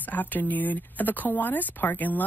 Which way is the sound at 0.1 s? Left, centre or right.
Left.